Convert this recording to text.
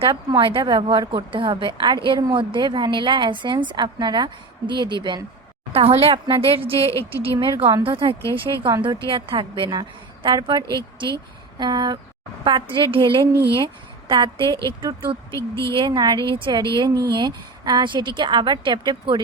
Cup ময়দা ব্যবহার করতে হবে। আর এর মধ্যে ভ্যানিলা এসেন্স আপনারা দিয়ে দিবেন, তাহলে আপনাদের যে একটি ডিমের গন্ধ থাকে সেই গন্ধটি আর থাকবে না। তারপর একটি পাত্রে ঢেলে নিয়ে তাতে একটু টুথপিক দিয়ে নাড়িয়ে চাড়িয়ে নিয়ে সেটিকে আবার ট্যাপ ট্যাপ করে।